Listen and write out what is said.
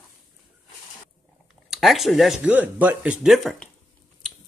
Actually, that's good, but it's different.